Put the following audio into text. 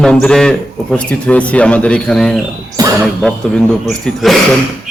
মন্দিরে উপস্থিত হয়েছি। আমাদের এখানে অনেক ভক্তবৃন্দ উপস্থিত হয়েছেন।